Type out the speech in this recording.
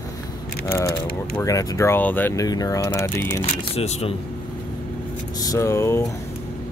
We're gonna have to draw that new Neuron ID into the system. So.